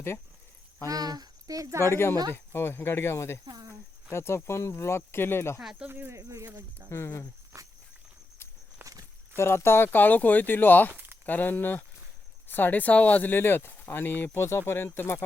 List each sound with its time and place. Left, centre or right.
0.9 s speech: right
1.8 s speech: left
3.4 s speech: right
4.1 s speech: left
5.9 s speech: right
6.1 s speech: right
6.9 s speech: left
7.5 s walk: right
8.8 s walk: right
9.3 s speech: left
10.9 s a sound: right
11.3 s speech: left